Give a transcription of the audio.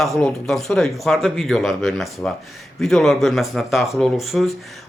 Daxil olduqdan sonra yuxarıda videolar bölməsi var. Videolar bölməsinə daxil olursunuz.